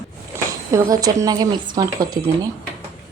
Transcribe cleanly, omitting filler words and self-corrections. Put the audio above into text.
ಇವಾಗ ಚೆನ್ನಾಗಿ ಮಿಕ್ಸ್ ಮಾಡ್ಕೊತಿದ್ದೀನಿ.